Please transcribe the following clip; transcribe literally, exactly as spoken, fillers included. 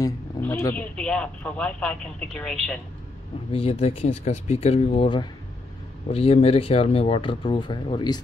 मतलब Please use the app for Wi-Fi configuration. अभी ये देखें, इसका स्पीकर भी बोल रहा है और ये मेरे ख्याल में वाटर प्रूफ है और इस।